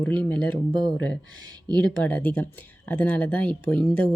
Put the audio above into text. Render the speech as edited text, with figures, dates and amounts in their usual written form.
உருளி மேலே ரொம்ப ஒரு ஈடுபாடு அதிகம். அதனால தான் இப்போது இந்த.